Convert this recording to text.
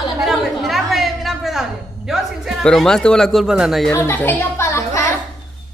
Mira, pues, dale. Yo sinceramente. Pero más tuvo la culpa la Nayeli. Hasta que yo para la cara.